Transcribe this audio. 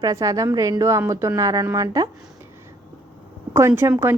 ప్రసాదం రెండు అమ్ముతున్నారనమాట. కొంచెం కొంచెం.